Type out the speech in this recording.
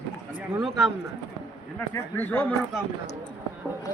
મનોકામના જો મનોકામના.